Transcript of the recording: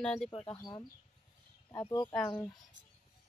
Dipor kaham. Tabuk ang.